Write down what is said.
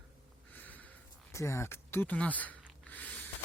Так, тут у нас.